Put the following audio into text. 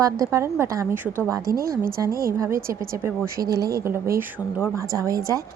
বাঁধতে পারেন, বাট আমি সুতো বাঁধিনি। আমি জানি এইভাবে চেপে চেপে বসিয়ে দিলেই এগুলো বেশ সুন্দর ভাজা হয়ে যায়।